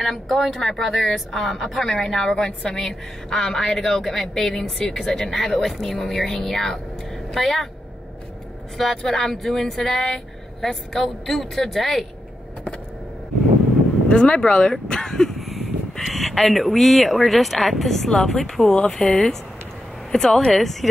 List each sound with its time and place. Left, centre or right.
0.0 s a woman's voice: centre
2.3 s a woman's voice: left; by 6.2 s centre
6.2 s a woman's voice: centre
8.9 s a woman's voice: centre
14.0 s speech: left
14.9 s a woman's voice: centre